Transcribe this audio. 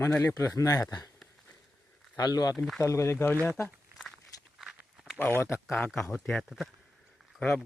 मनाले प्रश्न आहे. आता चाललो आता मी तालुक्याच्या गावले. आता पाहू आता का का होते आता. खराब.